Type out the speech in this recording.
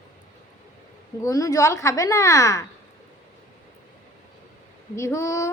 গনু জল খাবে না। বিহু।